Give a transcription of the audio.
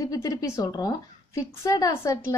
திருப்பி திருப்பி சொல்கிறோம், ஃபிக்ஸட் அசட்ல.